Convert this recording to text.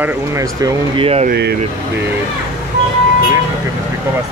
Un guía de turismo que me explicó bastante.